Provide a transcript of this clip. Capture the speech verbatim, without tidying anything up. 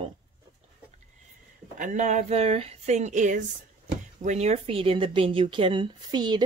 Another thing is, when you're feeding the bin, you can feed.